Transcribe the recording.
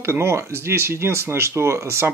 Но здесь единственное, что сам